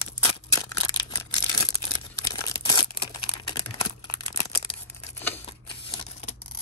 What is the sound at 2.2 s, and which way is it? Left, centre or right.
Crumpling, centre.